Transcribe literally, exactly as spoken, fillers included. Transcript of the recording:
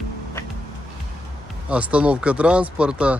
Остановка транспорта.